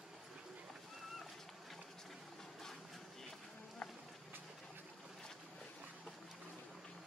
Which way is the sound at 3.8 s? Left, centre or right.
Centre.